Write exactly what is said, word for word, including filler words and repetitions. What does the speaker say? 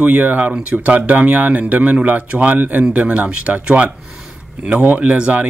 የሃሩን ቲዩብ ታዳሚያን እንደምን ውላችኋል? እንደምን አምሽታችኋል? እነሆ ለዛሬ።